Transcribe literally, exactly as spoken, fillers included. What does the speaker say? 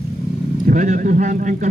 Kiranya Tuhan Engkau.